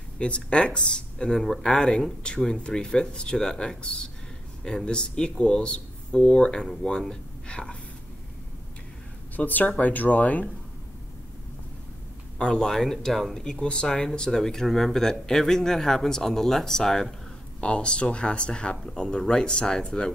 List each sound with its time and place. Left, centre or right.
0.2 s speech: centre
9.4 s speech: left
12.4 s speech: centre
17.6 s speech: centre